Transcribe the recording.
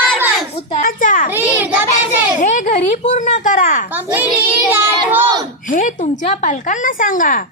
उताराचा. Read the passage. हे घरी पूर्ण करा. Complete it at home. हे तुमच्या पालकांना सांगा.